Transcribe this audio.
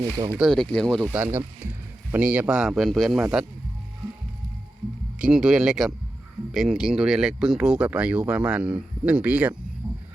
นี่ของเตอร์เด็กเหลืองวัวถูกตานครับ วันนี้จะป้าเพื่อนๆมาตัด กิ่งทุเรียนเล็กครับ เป็นกิ่งทุเรียนเล็กเพิ่งปลูกครับอายุประมาณ1 ปีครับ